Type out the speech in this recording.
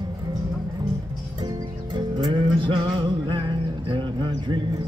There's a land and a dream.